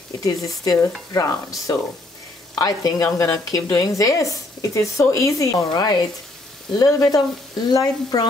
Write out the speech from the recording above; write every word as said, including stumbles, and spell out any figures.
It is still round. So I think I'm gonna keep doing this. It is so easy. All right, a little bit of light brown.